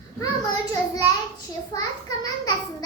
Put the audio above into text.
Hamı gözləyir ki, Fuad komandasında.